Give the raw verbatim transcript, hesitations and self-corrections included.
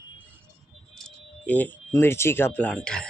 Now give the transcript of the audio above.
ये मिर्ची का प्लांट है।